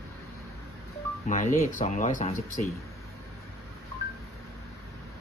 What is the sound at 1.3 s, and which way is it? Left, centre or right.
Speech, left.